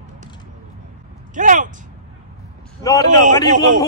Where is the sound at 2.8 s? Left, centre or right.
Centre.